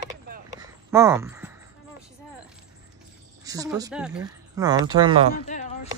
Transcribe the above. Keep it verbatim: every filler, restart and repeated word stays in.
Mom. I don't know where she's at. She's supposed to be here. No, I'm talking about. Not there. I don't know where she's